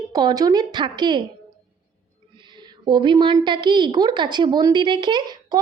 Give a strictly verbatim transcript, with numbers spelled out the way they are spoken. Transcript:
কজনের থাকে? অভিমানটাকে ইগোর কাছে বন্দি রেখে।